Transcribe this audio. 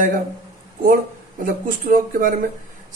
जाएगा। कोढ़ मतलब कुष्ठ रोग के बारे में।